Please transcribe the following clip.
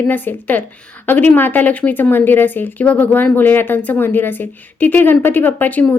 नसेल तर अगदी माता लक्ष्मीचं मंदिर असेल किंवा भगवान भोलेनाथांचं मंदिर असेल, तिथे गणपती बाप्पाची मूर्ती.